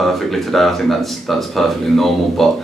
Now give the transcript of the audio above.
Perfectly today. I think that's perfectly normal, but.